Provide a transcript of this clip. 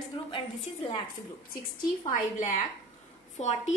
Group and this is lakhs group. 65 lakh 40.